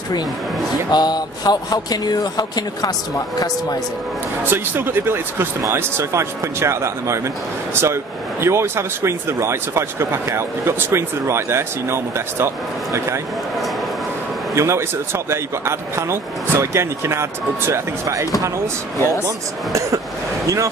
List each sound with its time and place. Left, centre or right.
0.9 s speech: left
4.5 s speech: right
14.5 s speech: right
19.2 s speech: right